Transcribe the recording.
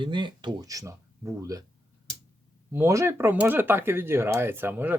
Війни точно буде. Може так і відіграється, а може.